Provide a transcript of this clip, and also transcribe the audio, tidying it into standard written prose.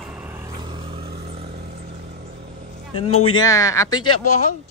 Nên mùi nha, à tích ấy, bò.